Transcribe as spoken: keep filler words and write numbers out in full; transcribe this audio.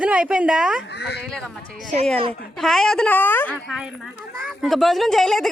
భోజనం అయిపోయిందా? చేయాలి. హాయ్ వదినా, ఇంకా భోజనం చేయలేదు.